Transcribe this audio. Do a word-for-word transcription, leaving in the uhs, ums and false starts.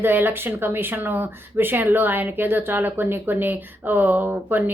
Election commission విషయంలో ఆయనకేదో చాలా కొన్ని కొన్ని కొన్ని.